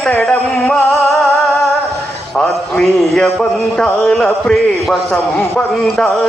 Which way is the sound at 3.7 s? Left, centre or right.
Centre.